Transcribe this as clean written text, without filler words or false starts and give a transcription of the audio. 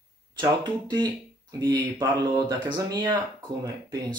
Ciao a tutti, vi parlo da casa mia, come penso.